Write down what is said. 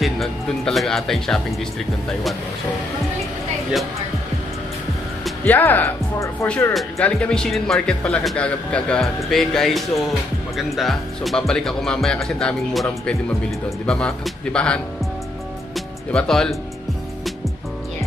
Doon talaga ata yung shopping district ng Taiwan, no? So, Babalik na tayo sa market. Yeah, for sure. Galing kaming Shilin Market pala kagabi, guys. So, maganda. So, babalik ako mamaya kasi daming murang pwede mabili doon. Di ba, di ba, Han? Di ba, Tol? Yes.